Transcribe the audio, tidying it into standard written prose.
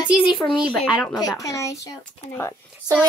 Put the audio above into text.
It's easy for me, but I don't know about her. Can I show? Can I? So